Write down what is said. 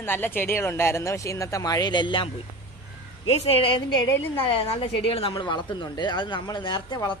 നല്ല ചെടികളുണ്ടായിരുന്നു, പക്ഷെ ഇന്നത്തെ മഴയിലെല്ലാം പോയി. ഗൈസ്, ഇതിന്റെ ഇടയിലും നല്ല ചെടികൾ നമ്മൾ വളർത്തുന്നുണ്ട്. അത് നമ്മൾ നേരത്തെ.